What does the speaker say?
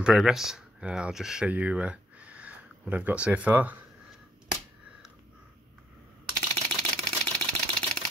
Progress. I'll just show you what I've got so far.